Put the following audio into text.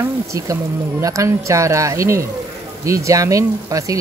Jika menggunakan cara ini, dijamin pasti.